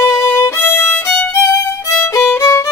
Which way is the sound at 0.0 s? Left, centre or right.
Left.